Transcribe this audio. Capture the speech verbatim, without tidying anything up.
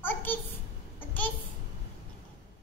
Otis, Otis.